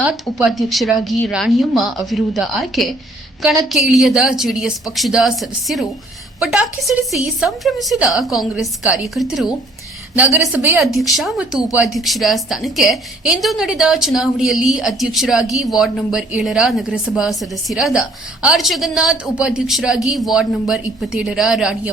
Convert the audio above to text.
ಉಪಾಧ್ಯಕ್ಷರಾಗಿ ರಾಣಿಯಮ್ಮ ಅವಿರೋಧ ಆಯ್ಕೆ. ಕಣಕ್ಕೆ ಇಳಿಯದ ಜೆಡಿಎಸ್ ಪಕ್ಷದ ಸದಸ್ಯರು ಪಟಾಕಿ ಸಿಡಿಸಿ ಸಂಭ್ರಮಿಸಿದ ಕಾಂಗ್ರೆಸ್ ಕಾರ್ಯಕರ್ತರು. ನಗರಸಭೆ ಅಧ್ಯಕ್ಷ ಮತ್ತು ಉಪಾಧ್ಯಕ್ಷರ ಸ್ಥಾನಕ್ಕೆ ಇಂದು ನಡೆದ ಚುನಾವಣೆಯಲ್ಲಿ ಅಧ್ಯಕ್ಷರಾಗಿ ವಾರ್ಡ್ ನಂಬರ್ 7ರ ನಗರಸಭಾ ಸದಸ್ಯರಾದ ಆರ್ ಜಗನ್ನಾಥ್, ಉಪಾಧ್ಯಕ್ಷರಾಗಿ ವಾರ್ಡ್ ನಂಬರ್ 27ರ ರಾಣಿಯಮ್ಮ.